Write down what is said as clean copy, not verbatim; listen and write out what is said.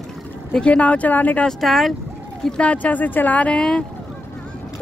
देखिए नाव चलाने का स्टाइल कितना अच्छा से चला रहे हैं।